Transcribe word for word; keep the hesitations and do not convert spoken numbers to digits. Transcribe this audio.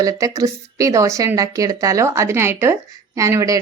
പോലത്തെ ക്രിസ്പി ദോശ ഉണ്ടാക്കിയെടുത്താലോ? അതിനായിട്ട് ഞാനിവിടെ.